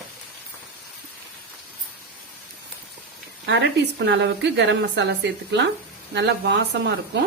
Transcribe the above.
அரை டீஸ்பூன் அளவுக்கு கரம் மசாலா சேர்த்துக்கலாம். நல்லா வாசமா இருக்கும்.